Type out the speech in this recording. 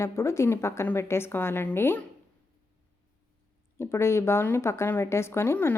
అప్పుడు దీన్ని పక్కన పెట్టేసుకోవాలండి. ఇప్పుడు ఈ బౌల్ని పక్కన పెట్టేసుకొని మనం.